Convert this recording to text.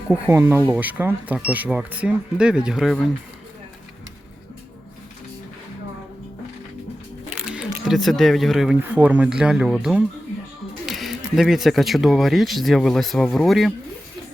Кухонна ложка також в акції 9 гривень. 39 гривень форми для льоду. Дивіться, яка чудова річ з'явилась в Аврорі.